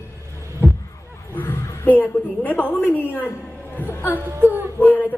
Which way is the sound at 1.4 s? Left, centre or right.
Left.